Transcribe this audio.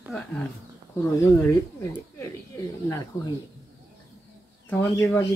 खर'जों ओरै ओरै ओरै ओरै नारख'होयो। तখন बेबादि।